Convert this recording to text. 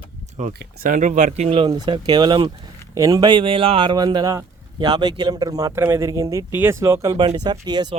Okay, sun roof వర్కింగ్లో ఉంది sir. కేవలం 80,650 kilometre మాత్రమే తిరిగింది. టీఎస్ లోకల్ బండి సార్. టీఎస్.